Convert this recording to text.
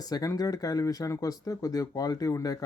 Second grade కాయల విషయానికి వస్తే కొద్దిగా క్వాలిటీ ఉండే.